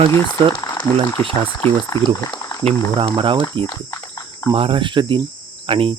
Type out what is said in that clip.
विभागीय स्तर मुलांचे शासकीय वसतिगृह निंभोरा अमरावती येथे महाराष्ट्र दिन आणि.